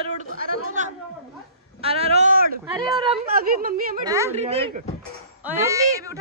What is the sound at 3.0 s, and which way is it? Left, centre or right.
Speech, right.